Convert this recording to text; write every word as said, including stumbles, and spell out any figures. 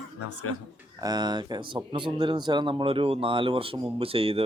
നമസ്കാരം. സ്വപ്നസുന്ദരി എന്ന് വെച്ചാൽ നമ്മളൊരു നാല് വർഷം മുമ്പ് ചെയ്ത.